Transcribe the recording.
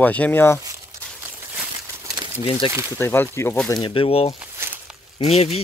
Ziemia, więc jakiejś tutaj walki o wodę nie było. Nie